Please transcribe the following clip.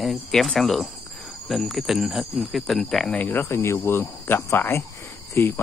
kém sản lượng. Nên cái tình trạng này rất là nhiều vườn gặp phải khi mà.